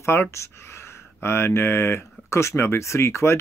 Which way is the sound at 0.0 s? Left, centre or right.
Left.